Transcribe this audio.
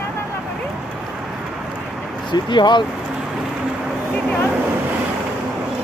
City Hall.